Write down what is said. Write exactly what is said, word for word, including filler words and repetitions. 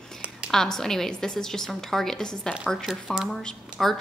Um, so anyways, this is just from Target. This is that Archer Farmers, Archer.